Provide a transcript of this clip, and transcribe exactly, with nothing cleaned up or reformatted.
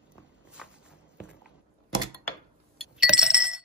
(no speech)